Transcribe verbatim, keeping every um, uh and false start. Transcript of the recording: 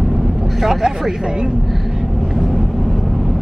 Drop everything.